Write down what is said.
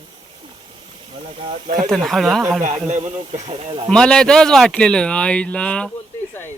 मला काय वाटलं खतरनाक, हळू हा, हळू, हळू. काढलाय म्हणून काढायला. मला इथंच वाटलेलं आईला. बोलते.